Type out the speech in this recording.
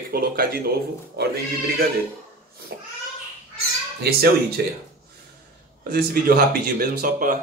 Que colocar de novo ordem de brigadeiro. Esse é o It aí, ó. Fazer esse vídeo rapidinho mesmo, só para